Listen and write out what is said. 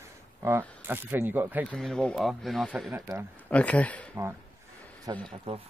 Right, that's the thing, you've got to keep them in the water, then I take the net down. Okay. Right, turn that back off.